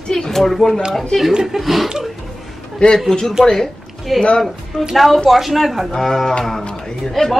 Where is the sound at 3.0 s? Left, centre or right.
Centre.